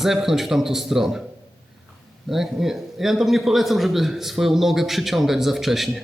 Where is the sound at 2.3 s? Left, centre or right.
Centre.